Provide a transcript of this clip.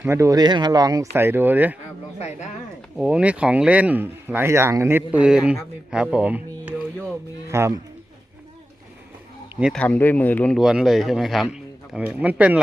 มาดูดิ มาลองใส่ดูดิ ครับลองใส่ได้ โอ้นี่ของเล่นหลายอย่างอันนี้ปืน ครับผม มีโยโย่มี ครับ นี่ทำด้วยมือล้วนๆเลยใช่ไหมครับ มือครับ มันเป็น